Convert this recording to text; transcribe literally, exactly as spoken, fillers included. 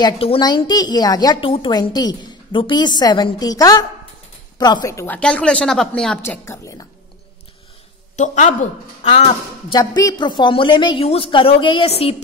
गया to ninety, ये आ गया two twenty, rupees seventy का प्रॉफिट हुआ। कैलकुलेशन आप अपने आप चेक कर लेना। तो अब आप जब भी फॉर्मूले में यूज करोगे ये सी।